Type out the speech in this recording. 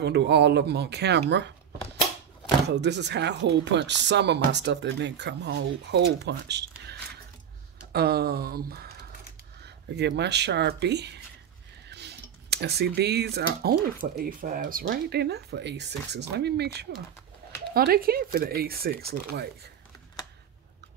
Gonna do all of them on camera. So this is how I hole punch some of my stuff that didn't come hole punched. I get my Sharpie. And see, these are only for A5s, right? They're not for A6s. Let me make sure. Oh, they came for the A6, look like.